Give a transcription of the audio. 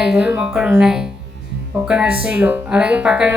5,000 మొక్కలు ఉన్నాయి ఒక్క నర్సరీలో. అలాగే పక్కన.